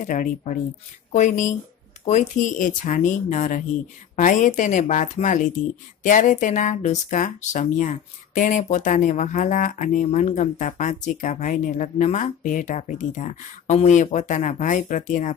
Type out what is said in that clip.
રડી પડી. કોઈથી એ છાની ન રહી. ભાઈએ તેને બાથમાં લીધી ત્યારે તેના ડુસકા શમ્યા. તેણે પોતાને વહાલા અને મનગમતા પાંચ ચીકા ભાઈને લગ્નમાં ભેટ આપી દીધા. અમુએ પોતાના ભાઈ પ્રત્યેના